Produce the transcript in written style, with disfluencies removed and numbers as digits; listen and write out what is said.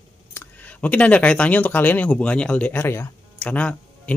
Mungkin ada kaitannya untuk kalian yang hubungannya LDR ya, karena ini.